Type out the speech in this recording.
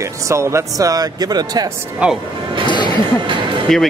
So let's give it a test. Oh, here we